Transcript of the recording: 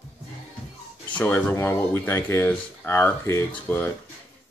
Show everyone what we think is our picks, but.